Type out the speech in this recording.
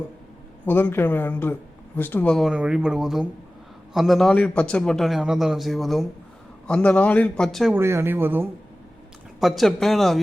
புதன்கிழமை அன்று விஷ்ணு பகவானை வழிபடுவதும், அந்த நாளில் பச்சை பட்டாணி அன்னதானம் செய்வதும், அந்த நாளில் பச்சை உடை அணிவதும், பச்சை பேனாவில்.